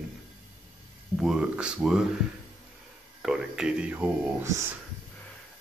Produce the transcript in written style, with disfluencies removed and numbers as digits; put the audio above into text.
Wirksworth got a giddy horse.